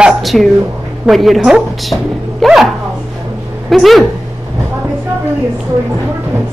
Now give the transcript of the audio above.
Up to what you'd hoped? Yeah. Who's you? It's not really a story, it's more of an